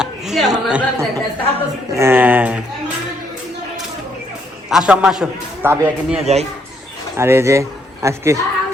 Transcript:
হ্যাঁ। আসো আম্মা আসো, তাবিয়াকে নিয়ে যাই। আর এই যে আজকে।